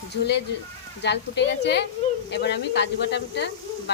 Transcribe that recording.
ঝোলে জাল ফুটে গেছে। এবার আমি কাজু বাদামটা।